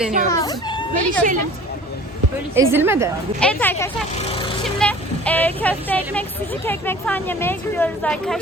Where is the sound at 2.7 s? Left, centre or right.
Centre.